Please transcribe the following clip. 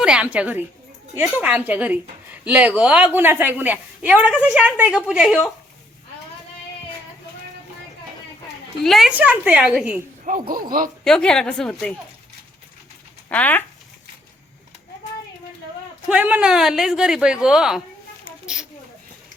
रे आमच्या घरी येतो का आमच्या घरी? लय गो गुणाचा आहे गुन्ह्या. एवढं कसं शांत आहे ग पूजा ह्यो? लय शांत आहे अगं ही. ह्यो घ्यायला कसं होतंय? आ होय म्हण, लयच गरीब आहे गो.